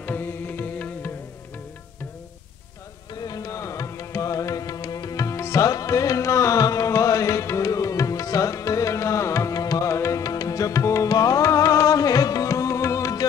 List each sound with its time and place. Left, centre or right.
0.0 s music: left
3.3 s music: left
9.8 s music: left
10.2 s music: left